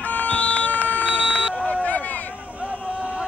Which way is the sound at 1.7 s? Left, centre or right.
Left.